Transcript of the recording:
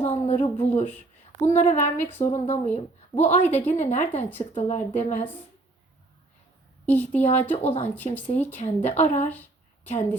Olanları bulur. Bunlara vermek zorunda mıyım? Bu ayda gene nereden çıktılar demez. İhtiyacı olan kimseyi kendi arar, kendi.